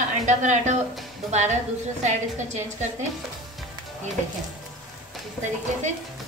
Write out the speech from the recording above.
अंडा पराठा दोबारा दूसरे साइड इसका चेंज करते हैं। ये देखें इस तरीके से।